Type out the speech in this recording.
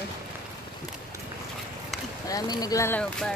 Maraming naglalaro pa.